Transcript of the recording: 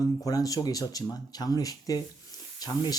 고난 속에 있었지만 장례식